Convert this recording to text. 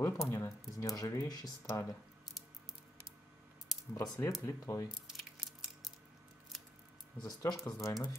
Выполнены из нержавеющей стали. Браслет литой. Застежка с двойной.